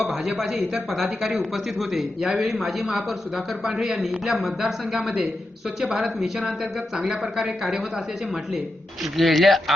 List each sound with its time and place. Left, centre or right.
0.1 s a man's voice: centre
9.1 s speech: centre